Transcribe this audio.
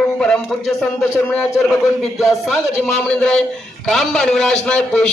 परम पूज्य संत शर्मण्याचार्य भगवान विद्यासागर जी महामुनींद्र काम विनाशनाय.